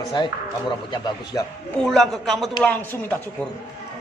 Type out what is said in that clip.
Selesai, kamu rambutnya bagus ya. Pulang ke kamar tuh langsung minta cukur.